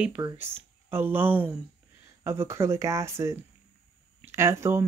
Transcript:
Vapors alone of acrylic acid, ethyl